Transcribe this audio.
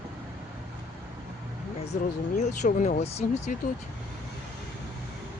Не зрозуміло, що вони осінню цвітуть.